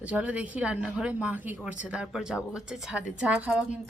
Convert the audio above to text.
তো চলো দেখি রান্নাঘরে মা কি করছে, তারপর যাবো হচ্ছে ছাদে। চা খাওয়া কিন্তু।